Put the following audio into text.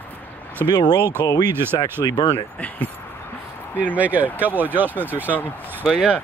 Some people roll coal, we just actually burn it. Need to make a couple adjustments or something, but yeah.